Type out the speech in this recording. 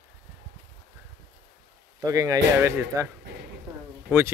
Toquen ahí a ver si está. Uy.